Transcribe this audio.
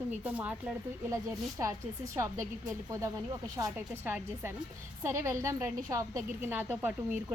మీతో మాట్లాడుతూ ఇలా జర్నీ స్టార్ట్ చేసి షాప్ దగ్గరికి వెళ్ళిపోదామని ఒక షార్ట్ అయితే స్టార్ట్ చేశాను. సరే వెళ్దాం రండి షాప్ దగ్గరికి, నాతో పాటు మీరు కూడా.